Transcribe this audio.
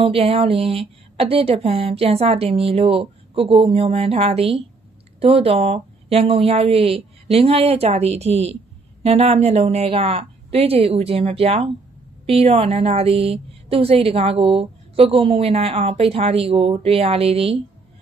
ပြန်ရောက်လျင်အသစ်တဖန်ပြန်စတင်မည်လို့ကိုကိုမျှော်မှန်းထားသည်။သို့သော်ရန်ကုန်ရောက်၍၄-၅ရက်ကြာသည့်အထိနန္ဒမျက်လုံးထဲကသွေးကြည်ဥခြင်းမပြောင်းပြီးတော့နန္ဒာသည်သူ့စိတ်တကားကိုကိုကိုမဝင်နိုင်အောင်ပိတ်ထားသည်ကိုတွေ့ရလေသည်။